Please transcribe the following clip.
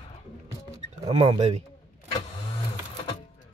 Come on, baby.